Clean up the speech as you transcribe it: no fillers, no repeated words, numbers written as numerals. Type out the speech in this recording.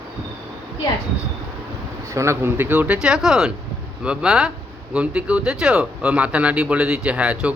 কি আছে? সোনা ঘুম থেকে উঠেছে এখন? বাবা ঘুম থেকে উঠেছো? ও মাথা নাড়িয়ে বলে দিচ্ছে হ্যাঁ, চোখ।